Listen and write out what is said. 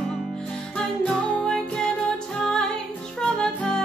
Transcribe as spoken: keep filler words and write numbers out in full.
I know I cannot hide from a